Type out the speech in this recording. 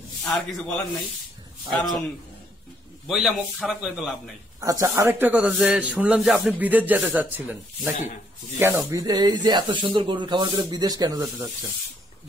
আর কিছু বলার নাই, কারণ বইলা মুখ খারাপ করে তো লাভ নাই। আচ্ছা, আরেকটা কথা যে শুনলাম যে আপনি বিদেশ যেতে চাচ্ছিলেন নাকি? হ্যাঁ, জি। কেন এই যে এত সুন্দর গরুর খামার করে বিদেশ কেন যেতে চাচ্ছেন?